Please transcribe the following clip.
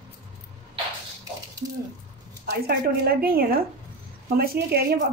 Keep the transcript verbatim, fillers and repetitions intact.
Eyes hurt होने लग गई है ना, हम इसलिए कह रही हूँ।